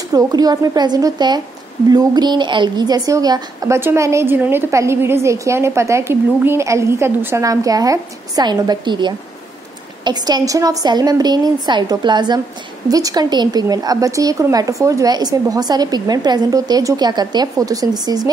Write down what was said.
Prokaryote में present होता है, blue green algae जैसे हो गया। अब बच्चों मैंने जिन्होंने तो पहली वीडियोस देखी है उन्हें पता है कि blue green algae का दूसरा नाम क्या है, cyanobacteria. Extension of cell membrane in cytoplasm which contain pigment. अब बच्चों ये क्रोमेटोफोर जो है इसमें बहुत सारे पिगमेंट प्रेजेंट होते हैं जो क्या करते हैं, फोटोसिंथेसिस में।